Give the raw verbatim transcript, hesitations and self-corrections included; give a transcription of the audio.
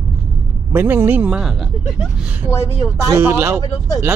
เบนซ์แม่งนิ่มมากอ่ะ กลวยไปอยู่ใต้ท้อง คือแล้ว ไม่รู้สึก แล้ว